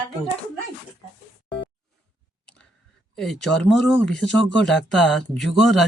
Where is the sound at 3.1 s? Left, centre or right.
Centre.